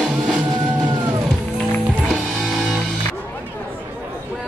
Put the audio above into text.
(no speech)